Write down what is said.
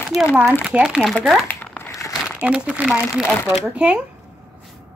Elan Cat Hamburger. And this just reminds me of Burger King.